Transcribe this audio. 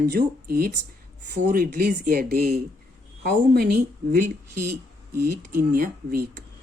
Sanju eats 4 idlis a day. How many will he eat in a week?